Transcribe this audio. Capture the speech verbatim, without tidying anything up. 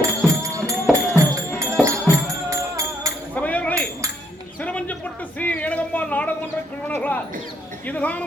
சபையர்களே, சிறுமஞ்சப்பட்டு Sri Renukambal நாடகமன்ற குழுவினர்களால் இதுகான.